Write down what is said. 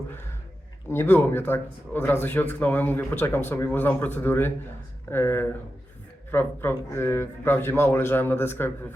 Nie było mnie tak, od razu się ocknąłem, mówię, poczekam sobie, bo znam procedury. Wprawdzie mało leżałem na deskach.